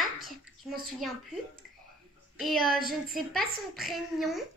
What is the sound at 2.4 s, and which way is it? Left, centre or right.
A woman's voice, centre.